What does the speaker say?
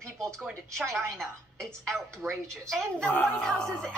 People, it's going to China. China. It's outrageous. And the White House is